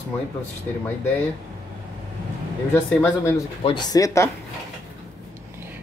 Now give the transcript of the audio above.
Aí para vocês terem uma ideia. Eu já sei mais ou menos o que pode ser, tá?